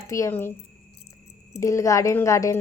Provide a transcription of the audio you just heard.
Happy আমি, দিল garden garden.